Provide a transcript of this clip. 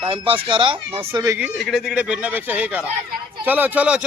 Timepass करा मस्तपैकी, इकडे तिकडे फिरण्यापेक्षा हे करा. चलो चलो.